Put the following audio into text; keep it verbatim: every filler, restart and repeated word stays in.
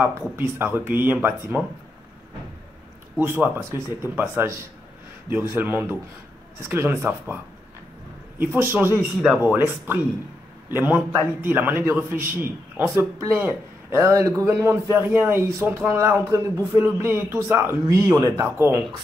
Propice à recueillir un bâtiment, ou soit parce que c'est un passage de ruissellement d'eau. C'est ce que les gens ne savent pas. Il faut changer ici d'abord l'esprit, les mentalités, la manière de réfléchir. On se plaint, euh, le gouvernement ne fait rien, ils sont en train là en train de bouffer le blé et tout ça. Oui, on est d'accord, on